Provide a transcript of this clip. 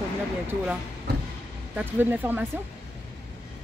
Revenir bientôt, là. T'as trouvé de l'information?